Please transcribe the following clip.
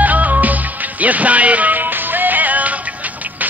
Yes, I.